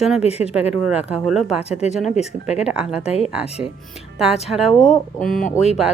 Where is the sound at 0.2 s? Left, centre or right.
Left.